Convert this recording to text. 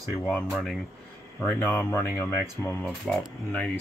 Say while I'm running, right now I'm running a maximum of about 90.